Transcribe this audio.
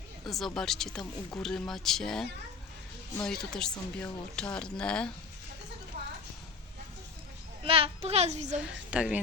Zobaczcie, tam u góry macie. No i tu też są biało-czarne. Ma, pokaż widzom. Tak więc.